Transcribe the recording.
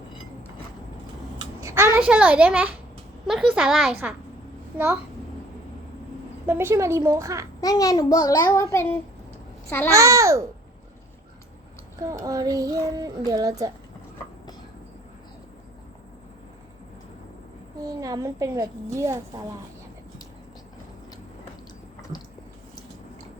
เอามาเฉลยได้ไหม มันคือสาหร่ายค่ะ เนาะ มันไม่ใช่มารีโมค่ะ นั่นไงหนูบอกแล้วว่าเป็นสาหร่าย อ้าวก็ออริเยนเดี๋ยวเราจะ นี่นะมันเป็นแบบเยื่อสาหร่ายอะแบบ